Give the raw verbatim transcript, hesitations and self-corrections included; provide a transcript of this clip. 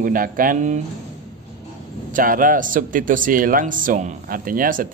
Menggunakan cara substitusi langsung, artinya setiap